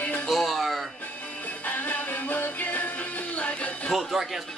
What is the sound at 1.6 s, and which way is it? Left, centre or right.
Music, left.